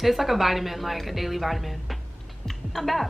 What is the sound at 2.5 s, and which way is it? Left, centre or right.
Typing, centre.